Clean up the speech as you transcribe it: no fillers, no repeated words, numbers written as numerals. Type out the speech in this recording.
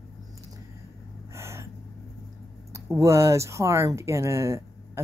Was harmed in a